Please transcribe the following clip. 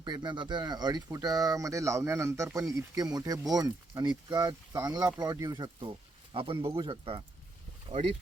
पेरण्यात जाते. 2.5 फुटामध्ये लावण्यानंतर पण इतके मोठे बोंड आणि इतका चांगला प्लॉट येऊ शकतो. आपण बघू शकता 2.5.